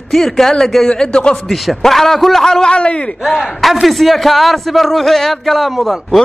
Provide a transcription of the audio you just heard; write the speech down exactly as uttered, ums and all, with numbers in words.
Tiirka ha la geeyo cidda qof disha. War calaa kulli xaal waxaa la yidhi cafis iyo ka'aarsiba ruuxii eed galaa mudan.